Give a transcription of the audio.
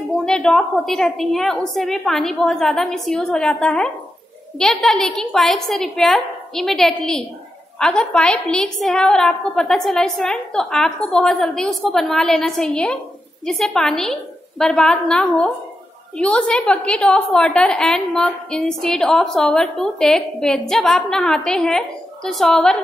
बूंदें ड्रॉप होती रहती हैं, उससे भी पानी बहुत ज़्यादा मिसयूज हो जाता है। Get the leaking pipe से रिपेयर इमीडिएटली। अगर पाइप लीक से है और आपको पता चला स्टूडेंट, तो आपको बहुत जल्दी उसको बनवा लेना चाहिए जिससे पानी बर्बाद ना हो। Use a bucket of water and mug instead of shower to take bath. जब आप नहाते हैं तो शॉवर।